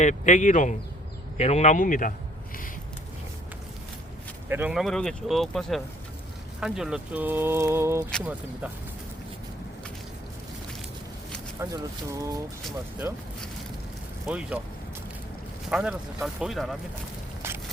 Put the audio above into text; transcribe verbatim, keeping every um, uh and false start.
백일홍 배롱나무입니다. 배롱나무를 여기 쭉 보세요. 한 줄로 쭉 심었습니다. 한 줄로 쭉 심었어요. 보이죠? 안에라서 잘 보이도 안 합니다.